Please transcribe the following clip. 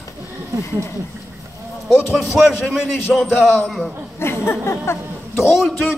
Autrefois, j'aimais les gendarmes. Drôle de